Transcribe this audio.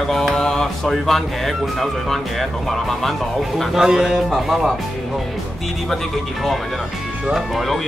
有個碎番茄，罐頭碎番茄，倒埋啦，慢慢倒，唔好罐頭嘢媽媽話唔健康嘅喎。呢啲不知幾健康啊，真係。來老。